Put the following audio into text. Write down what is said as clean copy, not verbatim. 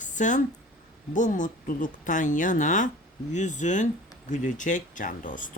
Bu mutluluktan yana yüzün gülecek can dostum.